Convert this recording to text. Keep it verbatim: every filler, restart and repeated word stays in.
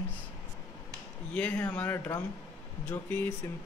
ये है हमारा ड्रम, जो कि सिंपल।